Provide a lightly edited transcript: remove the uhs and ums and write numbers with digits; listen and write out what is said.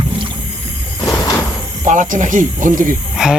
পালাচ্ছে নাকি ওখান থেকে? হ্যাঁ।